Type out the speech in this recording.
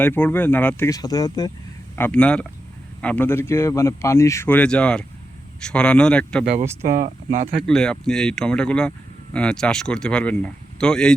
পড়বে, নাড়ার থেকে সাথে সাথে আপনাদেরকে মানে পানি সরে যাওয়ার সরানোর একটা ব্যবস্থা না থাকলে আপনি এই টমেটোগুলো চাষ করতে পারবেন না। তো এই।